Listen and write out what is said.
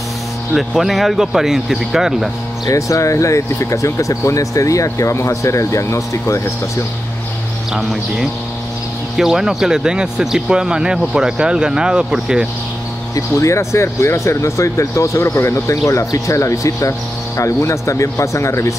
Les ponen algo para identificarlas. Esa es la identificación que se pone este día que vamos a hacer el diagnóstico de gestación. Ah, muy bien. Qué bueno que les den este tipo de manejo por acá al ganado, porque... Y pudiera ser, no estoy del todo seguro porque no tengo la ficha de la visita. Algunas también pasan a revisión.